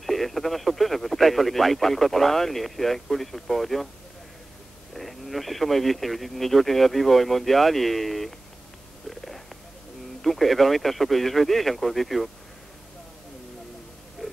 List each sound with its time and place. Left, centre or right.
0.0 s speech: centre
4.9 s speech: centre
10.2 s speech: centre